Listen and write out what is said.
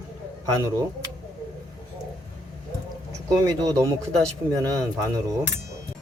반으로. 쭈꾸미도 너무 크다 싶으면은 반으로.